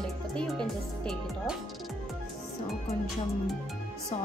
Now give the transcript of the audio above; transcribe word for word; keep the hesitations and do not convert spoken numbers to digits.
లేకపోతే you can just take it off. So కొంచెం.